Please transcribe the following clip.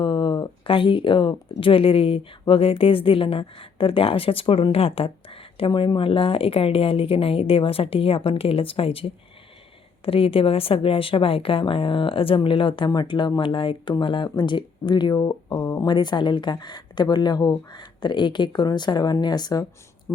काही ज्वेलरी वगैरे तेच दिलं ना, तर त्या अशाच पडून राहतात. त्यामुळे मला एक आयडिया आली की नाही, देवासाठी हे आपण केलंच पाहिजे. तर इथे बघा सगळ्या अशा बायका जमलेल्या होत्या. म्हटलं मला एक तुम्हाला म्हणजे व्हिडिओ मध्ये चालेल का? तर ते बोलल्या हो. तर एक एक करून सर्वांनी असं.